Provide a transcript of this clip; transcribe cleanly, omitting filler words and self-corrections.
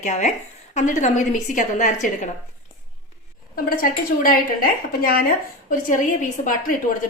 എന്നിട്ട് നമുക്കിത് മിക്സിക്കകത്തൊന്ന് അരച്ചെടുക്കണം. നമ്മുടെ ചട്ടി ചൂടായിട്ടുണ്ട്. അപ്പം ഞാൻ ഒരു ചെറിയ പീസ് ബട്ടർ ഇട്ട് കൊടുത്തിട്ടുണ്ട്.